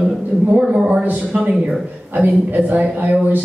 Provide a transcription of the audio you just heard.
More and more artists are coming here. I mean, as I always